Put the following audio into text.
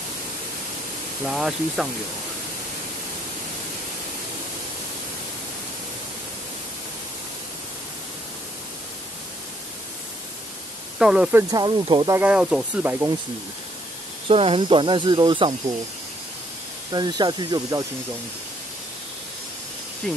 荖浓溪上游。到了分岔路口，大概要走400公尺，虽然很短，但是都是上坡，但是下去就比较轻松一点。进。